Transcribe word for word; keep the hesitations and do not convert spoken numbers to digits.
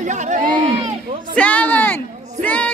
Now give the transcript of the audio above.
Seven, six.